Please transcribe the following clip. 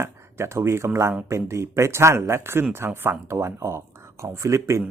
จะทวีกำลังเป็น depression และขึ้นทางฝั่งตะวันออกของฟิลิปปินส์